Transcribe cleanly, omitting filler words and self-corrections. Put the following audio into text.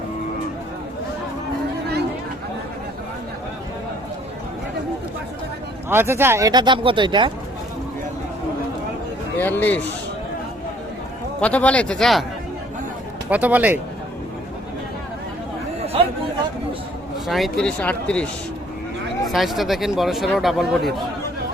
আচ্ছা আচ্ছা, এটার দাম কত? এটা 42। কত বলে চাচা? কত বলে? 37, 38। সাইজটা দেখেন, বড় সড়ো, ডাবল বডির।